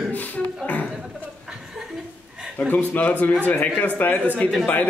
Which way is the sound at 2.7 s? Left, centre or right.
Left.